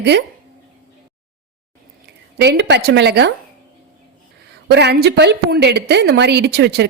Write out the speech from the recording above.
2 பச்சை மிளகாய், ஒரு 5 பல் பூண்டு எடுத்து இந்த மாதிரி இடிச்சு வச்சிருக்கேன்.